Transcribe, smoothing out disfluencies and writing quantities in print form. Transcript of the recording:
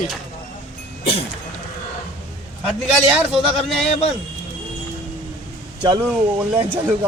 हाथ निकाल यार, सौदा करने आए हैं अपन. चालू, ऑनलाइन चालू.